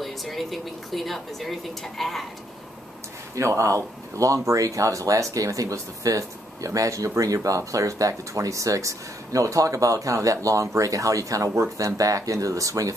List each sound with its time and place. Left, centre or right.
0.0 s a woman's voice: centre
3.3 s speech: right